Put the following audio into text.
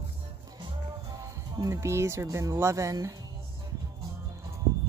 And the bees have been loving.